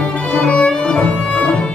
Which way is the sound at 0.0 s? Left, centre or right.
Left.